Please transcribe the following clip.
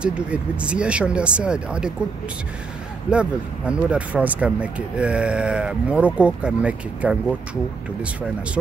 Still do it with Ziyech on their side at a good level. I know that France can make it, Morocco can make it, can go through to this final. So.